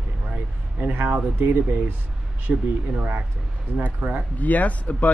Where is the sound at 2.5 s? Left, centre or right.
Centre.